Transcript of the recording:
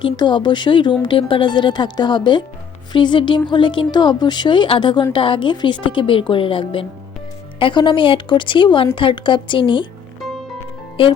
কিন্তু অবশ্যই রুম টেম্পারেচারে থাকতে হবে। ফ্রিজের ডিম হলে কিন্তু অবশ্যই আধা ঘন্টা আগে ফ্রিজ থেকে বের করে রাখবেন। এখন আমি অ্যাড করছি 1/3 কাপ চিনি। এর।